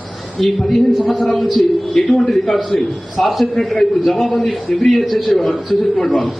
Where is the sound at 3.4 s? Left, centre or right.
Centre.